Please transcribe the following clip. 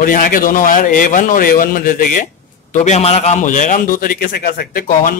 और यहाँ के दोनों वायर A1 और A1 में दे देंगे तो भी हमारा काम हो जाएगा। हम दो तरीके से कर सकते हैं, कॉमन।